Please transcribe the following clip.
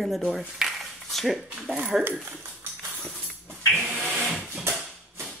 In the door. Shit, that hurt.